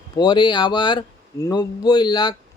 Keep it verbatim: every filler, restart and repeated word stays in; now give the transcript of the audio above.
পরে আবার নব্বই লাখ।